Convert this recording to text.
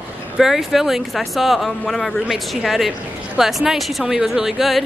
Very filling, because I saw one of my roommates, she had it last night. She told me it was really good.